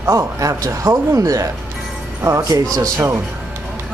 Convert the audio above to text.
Oh, I have to hold it. Oh, okay, it says hold.